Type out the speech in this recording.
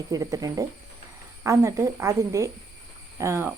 എടുത്തിട്ടുണ്ട്. എന്നിട്ട് അതിന്റെ